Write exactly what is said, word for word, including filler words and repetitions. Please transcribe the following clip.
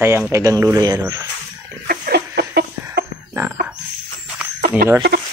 Saya yang pegang dulu ya lur. Nah, ini lur.